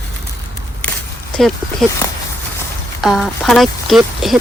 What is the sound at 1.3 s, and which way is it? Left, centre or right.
Speech, centre.